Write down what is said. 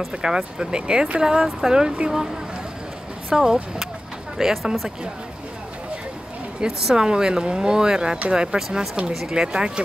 Nos tocaba de este lado hasta el último. So, pero ya estamos aquí. Y esto se va moviendo muy rápido. Hay personas con bicicleta que